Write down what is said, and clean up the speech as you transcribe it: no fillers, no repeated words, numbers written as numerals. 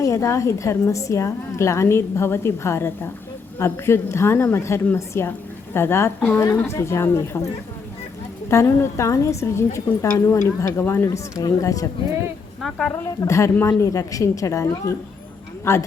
యదా హి ధర్మస్య గ్లానిర్భవతి భారత అభ్యుత్థానమధర్మస్య తదాత్మానం సృజామ్యహం. తనను తానే సృజించుకుంటాను అని భగవానుడు స్వయంగా చెప్పాడు. ధర్మాన్ని రక్షించడానికి.